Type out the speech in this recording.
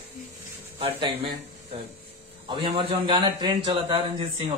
हर time में। तो अभी हमार जौन गाना ट्रेंड चलता है रंजीत सिंह।